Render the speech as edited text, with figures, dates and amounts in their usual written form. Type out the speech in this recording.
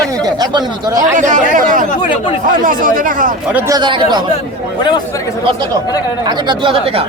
একবার নিবি তোরা। ওটা 2000 আগেরটা। কত? আগেরটা 2000 টাকা।